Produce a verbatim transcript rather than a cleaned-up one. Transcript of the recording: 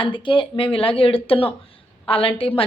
అందుకే మేము ఇలాగే ఏడుస్తున్నాం. అలాంటి.